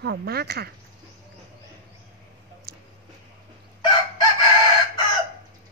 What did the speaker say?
หอมมากค่ะ